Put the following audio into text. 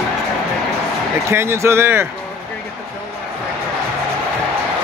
The Kenyans are there.